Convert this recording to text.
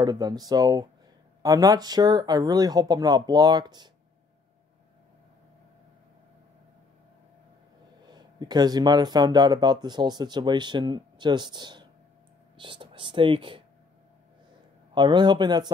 Of them. So I'm not sure. I really hope I'm not blocked, because you might have found out about this whole situation. Just a mistake. I'm really hoping that's